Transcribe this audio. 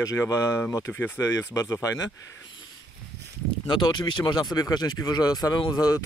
Jarzeniowa motyw jest bardzo fajny. No to oczywiście można sobie w każdym śpiworze samemu.